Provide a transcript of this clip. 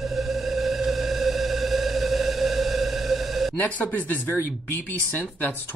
Next up is this very beepy synth that's